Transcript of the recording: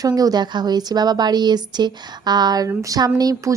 সঙ্গেও দেখা হয়েছে, বাবা বাড়ি এসছে। আর সামনেই পুজো।